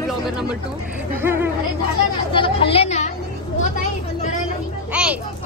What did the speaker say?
Blogger number 2. अरे झालं ना, चला खाल्ले ना.